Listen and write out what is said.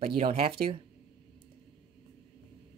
but you don't have to.